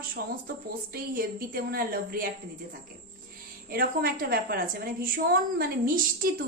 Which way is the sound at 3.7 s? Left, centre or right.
Right.